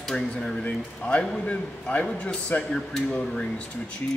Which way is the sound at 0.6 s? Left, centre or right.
Left.